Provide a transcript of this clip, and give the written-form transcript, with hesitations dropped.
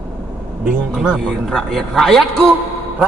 Bingung kenapa? Mikirin rakyat, rakyatku.